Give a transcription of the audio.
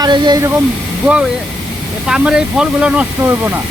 আর এই যে এইরকম পামের এই ফলগুলো নষ্ট হইব না।